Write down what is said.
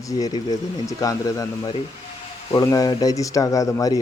எரிகிறது, நெஞ்சு காந்துறது, அந்த மாதிரி ஒழுங்காக டைஜஸ்ட் ஆகாத மாதிரி.